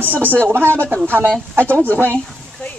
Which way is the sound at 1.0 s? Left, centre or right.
Right.